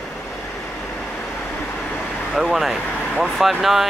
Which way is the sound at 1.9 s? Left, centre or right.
Left.